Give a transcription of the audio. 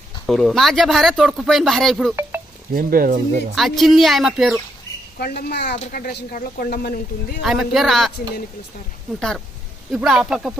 మాజ భార్య తోడుకుపోయిన భార్య ఇప్పుడు. ఏం పేరు వాళ్ళ పేరు? ఆ చిన్ని ఆమె పేరు. కొండమ్మ. ఆధార్ కార్డు, రేషన్ కార్డులో కొండమ్మ అని ఉంటుంది. ఆమె పేరు చిన్ని అని పిలుస్తారు. ఉంటారు. ఇప్పుడు ఆ పక్క.